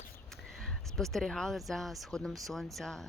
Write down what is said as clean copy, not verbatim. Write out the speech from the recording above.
Спостерігали за сходом сонця.